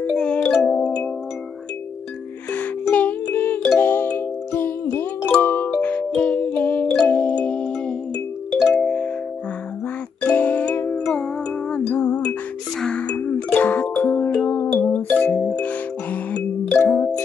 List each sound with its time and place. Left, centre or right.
0.1 s music: centre
2.5 s music: left
10.2 s music: centre
10.9 s music: centre
16.7 s music: left